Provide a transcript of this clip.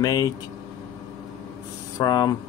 Make from.